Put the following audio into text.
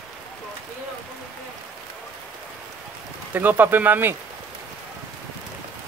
Tengo papi y mami.